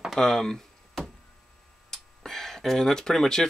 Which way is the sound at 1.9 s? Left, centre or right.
Centre.